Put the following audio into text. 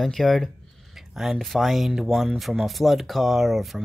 Junkyard and find one from a flood car or from